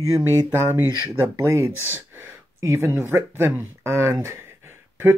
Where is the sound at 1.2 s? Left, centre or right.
Right.